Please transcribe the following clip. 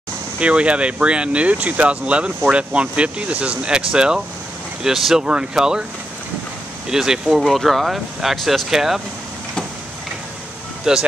Here we have a brand new 2011 Ford F-150. This is an XL. It is silver in color. It is a four-wheel drive, access cab. It does